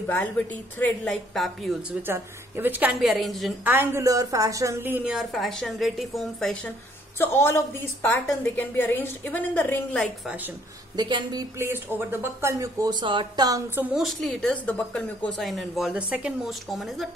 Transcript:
Velvety thread-like papules which can be arranged in angular fashion, linear fashion, retiform fashion. So all of these patterns, they can be arranged even in the ring-like fashion. They can be placed over the buccal mucosa, tongue. So mostly it is the buccal mucosa involved. The second most common is the